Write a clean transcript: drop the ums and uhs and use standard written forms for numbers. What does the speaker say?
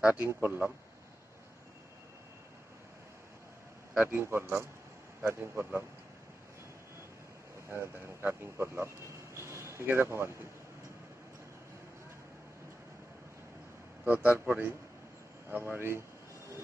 Cutting করলাম, cutting করলাম, cutting করলাম, এখানে দেখেন কাটিং করলাম, ঠিক এরকম আর কি। তো তারপরেই আমার এই।